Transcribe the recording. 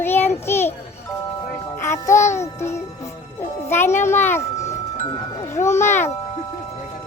আনছি, আতর, জায়নামাজ, রুমাল।